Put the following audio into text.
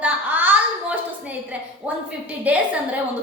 Almost ಸ್ನೇಹಿತರೆ, 150 days ಅಂದರೆ ಒಂದು.